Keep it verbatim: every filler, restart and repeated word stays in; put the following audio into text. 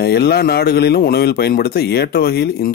எல்லா நாடுகளிலும் உணவில் பயன்படுத்த ஏற்ற வகையில்.